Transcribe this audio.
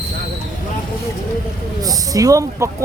Shivam.